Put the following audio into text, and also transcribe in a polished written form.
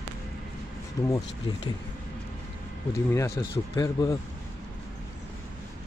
Frumos, prieteni. O dimineață superbă.